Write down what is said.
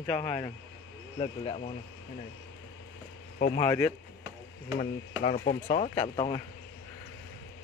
ចោលហើយហ្នឹងលើកទម្លាក់មកនេះពុំហើយទៀតមិនឡើងទៅពុំសចាក់បតង់។